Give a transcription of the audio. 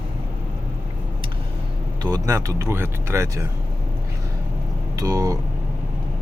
То одне, то друге, то третє. То.